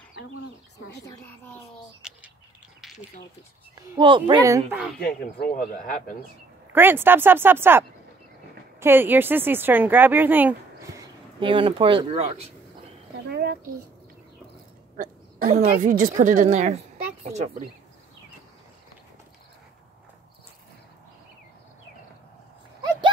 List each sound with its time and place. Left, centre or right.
0.7 s speech: left
1.0 s speech: centre
2.0 s bird: centre
2.8 s a sound: centre
4.0 s speech: right
5.0 s speech: left
6.7 s speech: centre; by 12.4 s right
13.3 s a child's voice: right
15.0 s speech: right